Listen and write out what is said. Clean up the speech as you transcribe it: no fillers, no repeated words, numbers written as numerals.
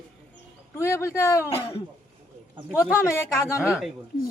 টুয়ে বলতে প্রথম এই কাজ আমি।